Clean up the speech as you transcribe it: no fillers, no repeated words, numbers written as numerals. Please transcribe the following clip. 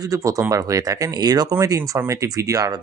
যদি প্রথমবার হয়ে থাকেন, এই রকমের ইনফরমেটিভ ভিডিও আরও।